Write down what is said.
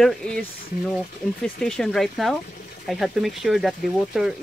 There is no infestation right now. I had to make sure that the water